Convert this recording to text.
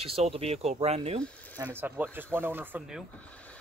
She sold the vehicle brand new, and it's had just one owner from new.